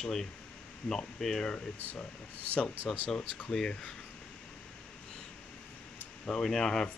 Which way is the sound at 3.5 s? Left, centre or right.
Centre.